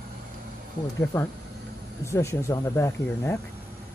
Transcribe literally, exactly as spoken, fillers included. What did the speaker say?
Four different positions on the back of your neck.